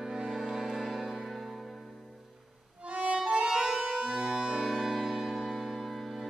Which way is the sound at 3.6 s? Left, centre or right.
Centre.